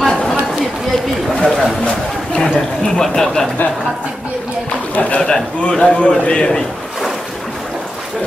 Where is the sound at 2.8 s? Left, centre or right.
Centre.